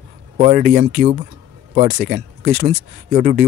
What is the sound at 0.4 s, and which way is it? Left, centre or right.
Speech, right.